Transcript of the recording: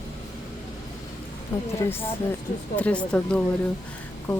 По 300 доларів.